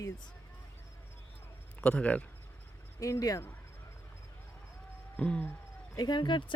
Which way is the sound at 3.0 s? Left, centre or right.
Left.